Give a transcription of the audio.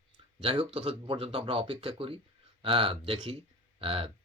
যাই হোক, ততদিন পর্যন্ত আমরা অপেক্ষা করি, দেখি।